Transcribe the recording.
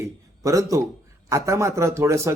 परंतु आता मात्र थोडंसं.